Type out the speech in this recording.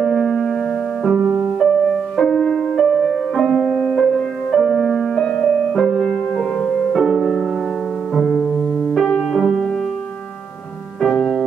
(no speech)